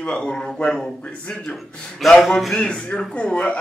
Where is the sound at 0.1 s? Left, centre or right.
Centre.